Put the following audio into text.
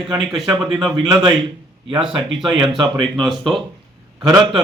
ठिकाणी कशा पद्धतीनं विणलं जाईल यासाठीचा यांचा प्रयत्न असतो. खरं तर.